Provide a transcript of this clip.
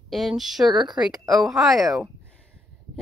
In Sugarcreek, Ohio.